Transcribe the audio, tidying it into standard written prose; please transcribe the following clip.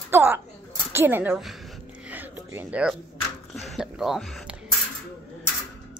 Oh, get in there. Get in there. There we go.